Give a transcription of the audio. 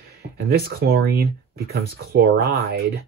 And this chlorine becomes chloride.